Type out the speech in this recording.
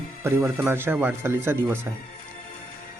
परिवर्तनाच्या वाटचालीचा दिवस आहे.